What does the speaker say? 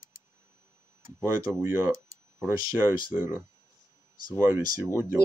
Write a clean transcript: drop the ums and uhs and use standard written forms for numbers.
Поэтому я прощаюсь, наверное, с вами сегодня.